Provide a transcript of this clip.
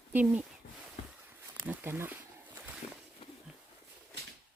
จิมิ นะจ๊ะเนาะ